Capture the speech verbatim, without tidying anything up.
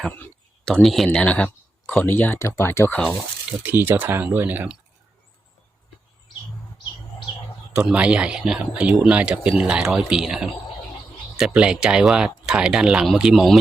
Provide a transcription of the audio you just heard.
ครับ ตอนนี้เห็นแล้วนะครับ ขออนุญาตเจ้าป่าเจ้าเขาเจ้าที่เจ้าทางด้วยนะครับ ต้นไม้ใหญ่นะครับ อายุน่าจะเป็นหลายร้อยปีนะครับ แต่แปลกใจว่าถ่ายด้านหลังเมื่อกี้มองไม่